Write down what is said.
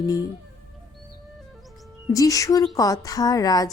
যিশুর কথা।